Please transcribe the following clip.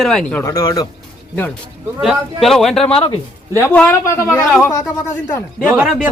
કરવાની. હડો હડો. લડો. પેલો વન ટ્રાય મારો કે લેબુ હારો પાકા પાકા રાખો. પાકા પાકા ચિંતા ને. બે ભરો, બે.